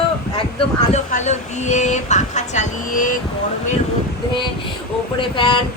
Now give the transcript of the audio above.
একদম আলো ফালো দিয়ে পাখা চালিয়ে গরমের মধ্যে ওপরে ফ্যান।